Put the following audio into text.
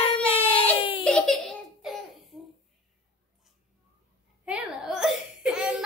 Mermaid. Hello.